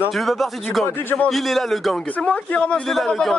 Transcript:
Tu fais pas partie du gang. Il est là le gang. C'est moi qui ramasse. Il est là le gang.